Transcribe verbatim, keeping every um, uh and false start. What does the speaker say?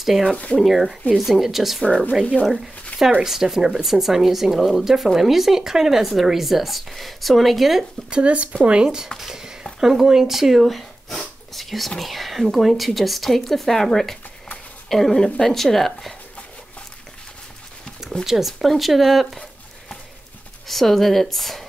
Stamp when you're using it just for a regular fabric stiffener, but since I'm using it a little differently, I'm using it kind of as the resist. So when I get it to this point, I'm going to, excuse me, I'm going to just take the fabric and I'm gonna bunch it up. Just bunch it up so that it's